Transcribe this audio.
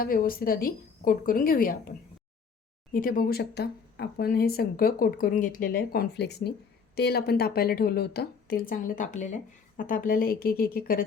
व्यवस्थित आधी कोट करून घेऊया आपण. इथे बघू शकता, आपण हे सगळं कोट करून घेतलेलं आहे कॉर्नफ्लेक्सनी. तेल आपण तापायला ठेवलं होतं, तेल चांगलं तापलेलं आहे. आता आपल्याला एक एक एक एक करत.